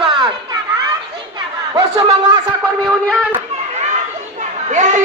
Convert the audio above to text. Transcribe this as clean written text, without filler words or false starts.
পশ্চিমবঙ্গ আশা কর্মী ইউনিয়ন।